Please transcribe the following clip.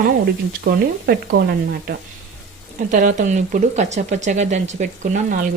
మనం ఉడికించుకొని పెట్టుకోవాలన్నమాట. తర్వాత మనం ఇప్పుడు కచ్చాపచ్చగా దంచి పెట్టుకున్న 4.